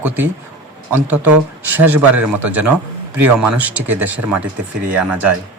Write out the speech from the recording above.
অন্তত শেষবারের মতো যেন প্রিয় মানুষটিকে দেশের মাটিতে ফিরিয়ে আনা যায়।